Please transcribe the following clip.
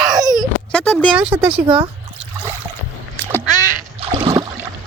সাঁতার দেও, সাঁতার শিখো।